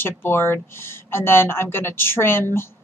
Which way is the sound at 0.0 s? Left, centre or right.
Left.